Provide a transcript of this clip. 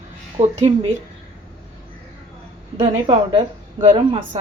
कोथिंबीर, धने पावडर, गरम मसाला.